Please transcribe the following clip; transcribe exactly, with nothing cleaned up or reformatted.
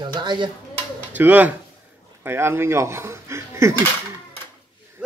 Nhỏ dãi chưa? Chưa. Phải ăn mới nhỏ.